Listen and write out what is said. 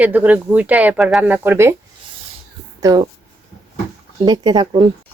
সেদ্ধ করে ঘুইটা এরপর রান্না করবে। তো দেখতে থাকুন।